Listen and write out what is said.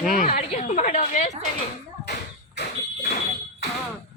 ಅಡುಗೆ ಮಾಡೋ ವೇಸ್ಟ್ ಸರಿ.